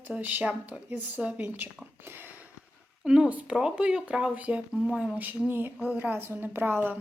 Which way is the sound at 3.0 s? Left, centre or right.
Centre.